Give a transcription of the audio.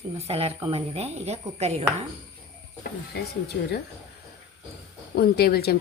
ಮಸಾಲೆ ಹರ್ಕೊಂಬಂದಿದೆ. ಈಗ ಕುಕ್ಕರ್ ಇಡುವ ಫ್ರೆಂಡ್ಸ್. ಒಂಚೂರು 1 ಟೇಬಲ್ ಚಮಚ.